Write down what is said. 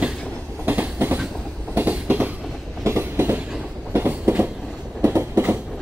(no speech)